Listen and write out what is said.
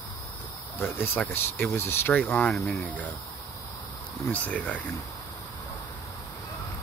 But it's like it was a straight line a minute ago. Let me see if I can.